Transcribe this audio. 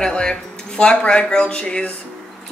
Flatbread, grilled cheese.